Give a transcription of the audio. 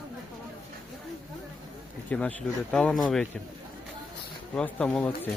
Які наші люди талановиті. Просто молодці.